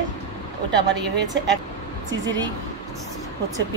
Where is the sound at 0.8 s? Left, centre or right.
Right.